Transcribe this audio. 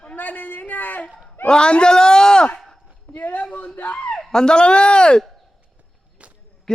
ও আঞ্জালা, আঞ্জালা রে।